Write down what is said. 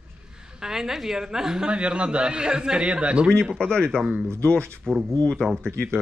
Ай, наверное. Ну, наверное, да. Наверное. Скорее да. Но вы не попадали там в дождь, в пургу, там в какие-то